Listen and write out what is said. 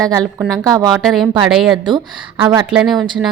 కలుపుకున్నాక ఆ వాటర్ ఏం పడేయద్దు, అవి అట్లనే ఉంచినా.